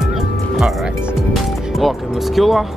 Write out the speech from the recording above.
Alright. O, kai nuskilo.